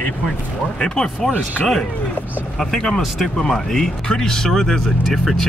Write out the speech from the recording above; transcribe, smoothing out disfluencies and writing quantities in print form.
8.4? 8.4 is good. I think I'm gonna stick with my 8. Pretty sure there's a different